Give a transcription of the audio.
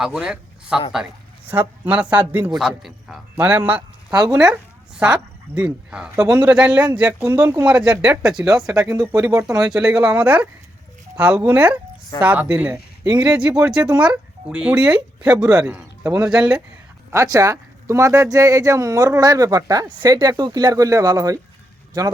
ফাগুনের 7 তারিখ। 7 মানে 7 দিন পড়ছে। 7 দিন, হ্যাঁ। মানে ফাল্গুনের 7 দিন। হ্যাঁ। তো বন্ধুরা জানলেন যে কুন্দন কুমারের যে ডেটটা ছিল সেটা কিন্তু পরিবর্তন হয়ে চলে গেল আমাদের ফাল্গুনের 7 দিনে। ইংরেজি পড়ছে তোমার 20 ফেব্রুয়ারি। তো বন্ধুরা জানলে। আচ্ছা, তোমাদের যে এই যে মোরগ লড়াইয়ের ব্যাপারটা সেইটা একটু ক্লিয়ার করলে ভালো হয়।